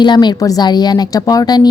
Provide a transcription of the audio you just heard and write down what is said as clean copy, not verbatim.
নিলাম। এরপর জারিয়ান একটা পরোটা নিয়ে।